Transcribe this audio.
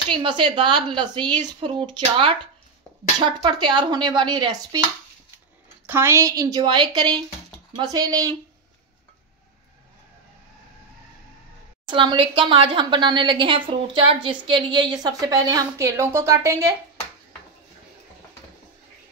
मज़ेदार लजीज फ्रूट चाट, झटपट तैयार होने वाली रेसिपी। खाएं, इंजॉय करें, मज़े लें। अस्सलाम वालेकुम। आज हम बनाने लगे हैं फ्रूट चाट, जिसके लिए ये सबसे पहले हम केलों को काटेंगे।